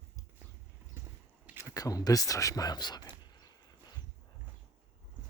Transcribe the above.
Taką bystrość mają w sobie.